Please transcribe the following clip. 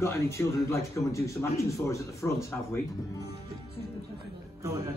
Got any children who'd like to come and do some actions for us at the front, have we? Go ahead.